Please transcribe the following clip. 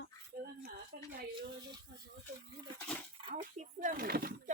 กำลังหากันใหญ่เลยนะคะเนาะตรงนี้นะ เอาขี้เฟื่อง